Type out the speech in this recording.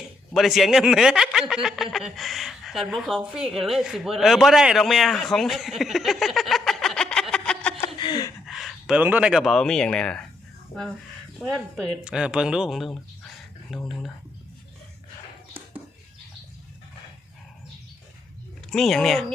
บ่ได้เสียเงิน กันบ่ของฟรีกันเลยสิบ่ได้ เออบ่ได้ดอกแม่ของ เปิดเบิ่งดูในกระเป๋ามีอย่างแน่น่ะ เอาเพื่อนเปิด เออเปิดดูเบิ่งดูดูดูดูมีอย่างเนี่ย